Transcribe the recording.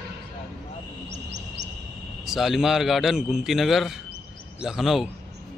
Shalimar garden, Gomti Nagar, Lucknow.